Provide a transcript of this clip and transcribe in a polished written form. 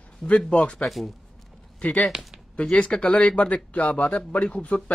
With box packing, ठीक है। तो ये इसका कलर एक बार देख, क्या बात है, बड़ी खूबसूरत।